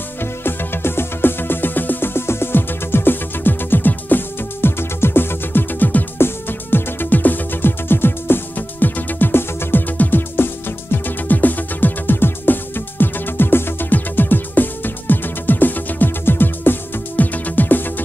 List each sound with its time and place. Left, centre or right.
0.2 s music: left